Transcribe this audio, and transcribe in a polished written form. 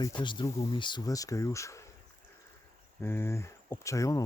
I też drugą miejscóweczkę już obczajoną.